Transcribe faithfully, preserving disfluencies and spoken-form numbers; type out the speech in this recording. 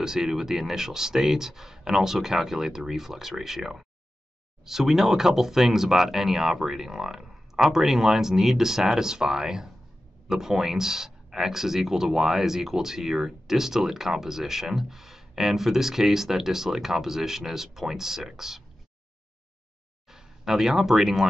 Associated with the initial state, and also calculate the reflux ratio. So we know a couple things about any operating line. Operating lines need to satisfy the points x is equal to y is equal to your distillate composition, and for this case that distillate composition is zero point six. Now the operating line